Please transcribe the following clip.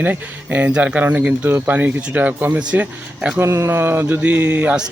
নাই, যার কারণে কিন্তু পানি কিছুটা কমেছে। এখন যদি আজকে।